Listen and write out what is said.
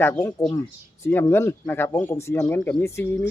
จากวงกลมสีน้ำเงินนะครับ วงกลมสีน้ำเงินก็มี 4 มี